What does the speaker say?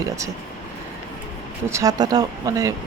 গেছে। তো ছাতাটা মানে।